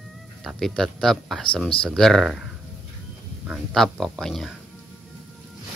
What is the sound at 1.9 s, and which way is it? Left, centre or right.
Speech, centre.